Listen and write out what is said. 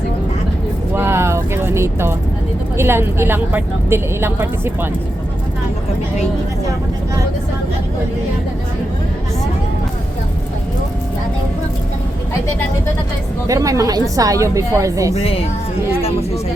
Wow, qué bonito. Ilang participant? Ano kami, 24. Ay, then nandito na tayo sa Pero may mga ensayo before this. Hombre, estamos ensayando.